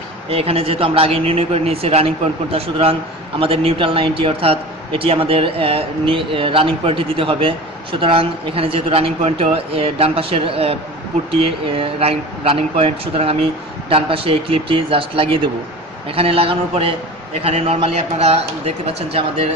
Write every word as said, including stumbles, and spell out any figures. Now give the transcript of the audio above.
এখানে যেহেতু আমরা আগে নির্ণয় করে নিয়েছি রানিং পয়েন্ট কোনটা, সুতরাং আমাদের নিউট্রাল নাইনটি অর্থাৎ এটি আমাদের রানিং পয়েন্টে দিতে হবে। সুতরাং এখানে যেহেতু রানিং পয়েন্ট ডান পাশের পুটটি রানিং পয়েন্ট, সুতরাং আমি ডান পাশে এই ক্লিপটি জাস্ট লাগিয়ে দেবো। এখানে লাগানোর পরে এখানে নর্মালি আপনারা দেখতে পাচ্ছেন যে আমাদের।